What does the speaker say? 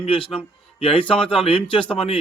చేసినాం, ఈ 5 సంవత్సరాలు ఏం చేస్తామని.